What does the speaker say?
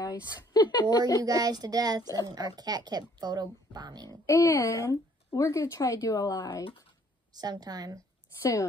Bore you guys to death, and our cat kept photobombing. And we're going to try to do a live. Sometime. Soon.